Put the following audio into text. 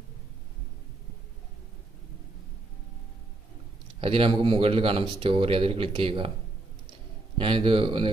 അതിൽ നമുക്ക് മുകളിൽ കാണാം സ്റ്റോറി, അതിൽ ക്ലിക്ക് ചെയ്യുക. ഞാനിത് ഒന്ന്